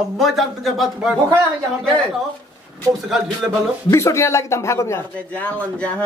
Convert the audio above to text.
मैं जानते जब बात भोखड़ा है हम के। खूब से खाली झील ले बलो। 20 टिया लागी त हम भागब यहाँ। जालन जहां।